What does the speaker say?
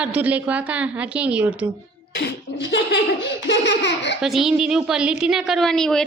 અડધું જ લખ્યું. આ કાં, આ ક્યાં ગયું અડધું? પછી હિન્દીની ઉપર લીટી ના કરવાની હોય.